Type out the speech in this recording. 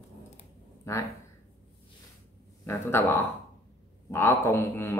Đấy. Chúng ta bỏ con.